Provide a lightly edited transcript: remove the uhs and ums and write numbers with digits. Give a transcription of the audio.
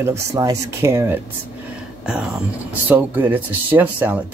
Of sliced carrots. So good. It's a chef salad.